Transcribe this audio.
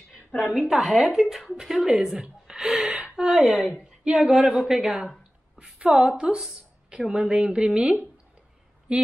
Pra mim tá reto, então beleza. Ai, ai. E agora eu vou pegar fotos que eu mandei imprimir e